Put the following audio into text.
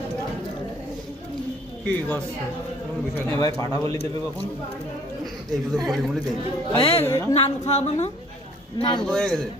কি করছো? কোনো বিষয় না। ভাই, পাঠা বলি দেবে কখন? এই পুজো বলি বলি দেই। নাড়ু খাওয়াবো না? নাড়ু হয়ে গেছে।